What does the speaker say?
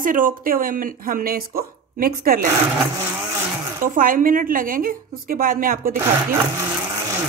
इसे रोकते हुए हमने इसको मिक्स कर लेना है। तो 5 मिनट लगेंगे, उसके बाद मैं आपको दिखाती हूँ।